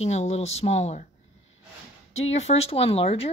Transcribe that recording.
A little smaller. Do your first one larger.